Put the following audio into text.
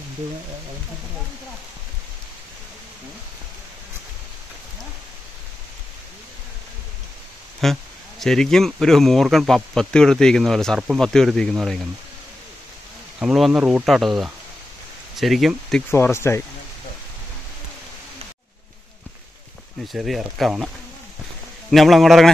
ശരിക്കും ഒരു മൂർഖൻ പത്തി വിടർത്തിയിരിക്കുന്ന പോലെ, സർപ്പം പത്തി വിടർത്തിയിരിക്കുന്ന പോലെ ഇരിക്കുന്നു. നമ്മൾ വന്ന റൂട്ടാട്ടത്. ശരിക്കും തിക്ക് ഫോറസ്റ്റായി. ചെറിയ ഇറക്കമാണ്. ഇനി നമ്മൾ അങ്ങോട്ട് ഇറങ്ങണേ.